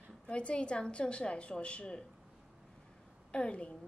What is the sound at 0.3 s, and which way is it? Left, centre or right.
A woman's voice, left.